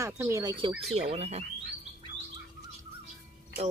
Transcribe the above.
ถ้ามีอะไรเขียวๆนะคะ